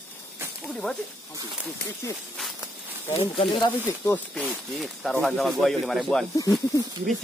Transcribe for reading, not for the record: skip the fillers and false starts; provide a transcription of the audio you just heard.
Oh, gede banget sih. Pieces. Kayaknya bukan. Ini tapi Victus, pieces. Taruhan sama gua yuk 5 ribuan.